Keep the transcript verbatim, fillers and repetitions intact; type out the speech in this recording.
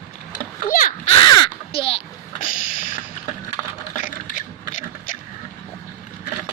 Yeah. Ah! Yeah.